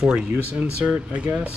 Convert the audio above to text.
For use insert, I guess.